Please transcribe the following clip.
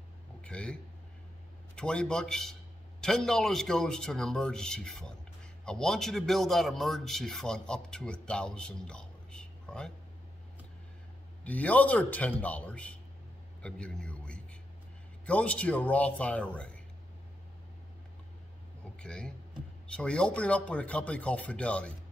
Okay, 20 bucks, $10 goes to an emergency fund. I want you to build that emergency fund up to $1,000, right? The other $10 I'm giving you a week goes to your Roth IRA. Okay, so you open it up with a company called Fidelity.